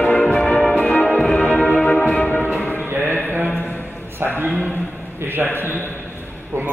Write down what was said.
Prière, Sabine et Jackie au.